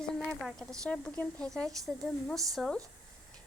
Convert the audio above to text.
Merhaba arkadaşlar. Bugün PKX'de nasıl